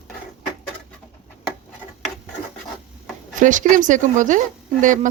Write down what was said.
fresh cream சேர்க்கும்போது இந்த